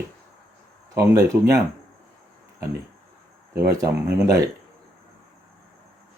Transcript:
ท่องได้ทุกยาม อันนี้ แต่ว่าจำให้มันได้